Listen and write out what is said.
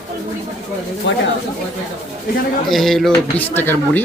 এই হলো 20 টাকার মুড়ি।